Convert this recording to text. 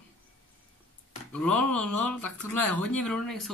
Lol, lol, lol, tak tohle je hodně vyrovnaný.